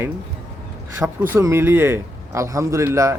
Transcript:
সব কিছু মিলিয়ে আলহামদুলিল্লাহ।